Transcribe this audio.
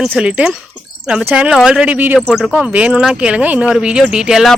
சொல்லிட்டு நம்ம சேனலில் ஆல்ரெடி வீடியோ போட்டிருக்கோம். வேணும்னா கேளுங்க, இன்னொரு வீடியோ டீட்டெயிலாக.